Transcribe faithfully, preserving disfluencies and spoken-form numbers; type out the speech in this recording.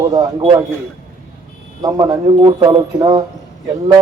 ಅಂಗವಾಗಿ ನಮ್ಮ ನಂಜನಗೂಡು ತಾಲೂಕಿನ ಎಲ್ಲ.